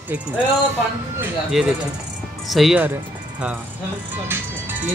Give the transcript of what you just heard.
एक मिनट, ये देखें सही आ रहा है। हाँ।